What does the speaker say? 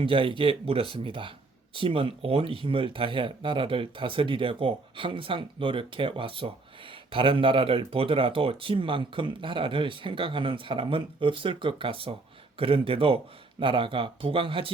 맹자에게 물었습니다. 짐은 온 힘을 다해 나라를 다스리려고 항상 노력해 왔소. 다른 나라를 보더라도 짐만큼 나라를 생각하는 사람은 없을 것 같소. 그런데도 나라가 부강하지